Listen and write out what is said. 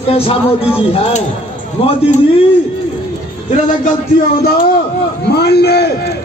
कैसा मोदी जी है? मोदी जी, तेरे से गलती हो तो मान ले।